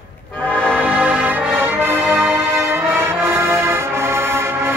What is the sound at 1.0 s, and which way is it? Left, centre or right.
Music, right.